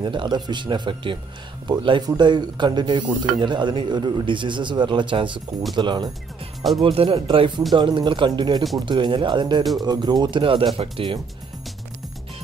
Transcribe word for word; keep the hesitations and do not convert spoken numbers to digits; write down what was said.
അത് ഫിഷിനെ എഫക്റ്റ് ചെയ്യും. അപ്പോൾ ലൈഫ് ഫുഡായി കണ്ടിന്യൂ ആയി കൊടുത്തു കഴിഞ്ഞാൽ അതിന് ഒരു ഡിസീസസ് വരാനുള്ള ചാൻസ് കൂടുതലാണ്. അതുപോലെ തന്നെ ഡ്രൈ ഫുഡാണ് നിങ്ങൾ കണ്ടിന്യൂ ആയിട്ട് കൊടുത്തു കഴിഞ്ഞാൽ അതിന്റെ ഒരു ഗ്രോത്തിന് അത് എഫക്റ്റ് ചെയ്യും.